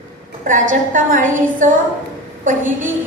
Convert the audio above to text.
प्राजक्ता माळी हिचं पहिली.